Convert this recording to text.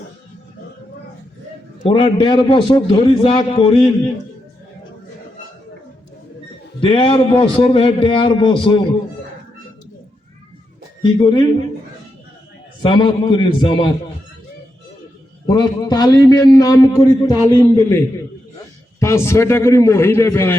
ওরা 1.5 বছর ধরি যা করিল, 1.5 বছর ভাই, 1.5 বছর কি করিল? জামাত করিল, জামাত। ওরা তালিমের নাম করি তালিম বেলে পাঁচ ছয়টা করি মহিলা বেড়ায়।